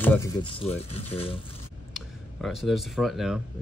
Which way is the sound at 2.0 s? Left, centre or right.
Centre.